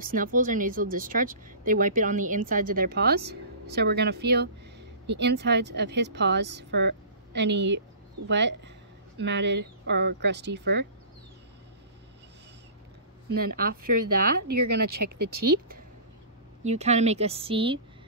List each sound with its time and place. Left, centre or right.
0.1 s speech: right
13.6 s speech: right
15.0 s speech: right
16.6 s speech: right